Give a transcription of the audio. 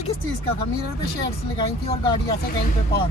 किस चीज़ का था? मिरर पे शेड्स लगाई थी और गाड़ी ऐसे कहीं पे पार्क।